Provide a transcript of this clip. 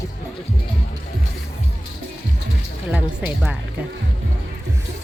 กำลังใส่บาตรกัน